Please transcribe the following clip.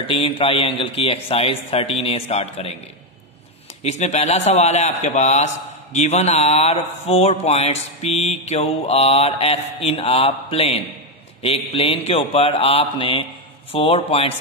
13 triangle की exercise 13A start करेंगे। इसमें पहला सवाल है आपके पास, given are 4 points P Q R S in a plane. एक प्लेन के ऊपर आपने 4 पॉइंट्स।